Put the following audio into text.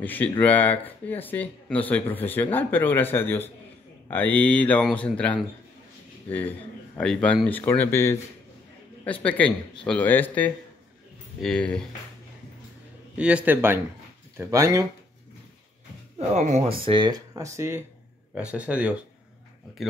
Mi sheetrock y así. No soy profesional, pero gracias a Dios. Ahí la vamos entrando. Ahí van mis corner beds. Es pequeño, solo este. Y este baño. Este baño lo vamos a hacer así, gracias a Dios. Aquí.